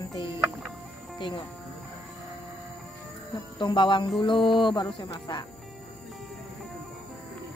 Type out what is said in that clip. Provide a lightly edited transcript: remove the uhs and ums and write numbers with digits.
Nanti tengok. Nak potong bawang dulu baru saya masak.